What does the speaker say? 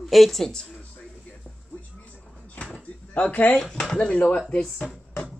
Eat it. Okay, let me lower this.